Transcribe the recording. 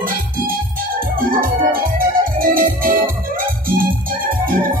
(no speech)